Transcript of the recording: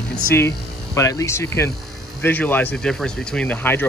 You can see, but at least you can visualize the difference between the